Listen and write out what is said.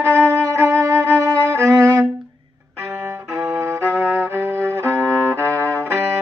(no speech)